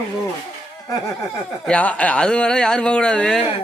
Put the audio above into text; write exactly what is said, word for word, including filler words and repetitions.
யா அது வர யாரும் போகக்கூடாது.